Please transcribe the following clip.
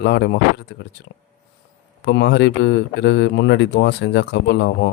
அல்லாஹ்வுடைய மஃபிரத்து கிடச்சிரும். இப்போ மஹரிபு பிறகு முன்னாடி துவா செஞ்சால் கபூல் ஆகும்.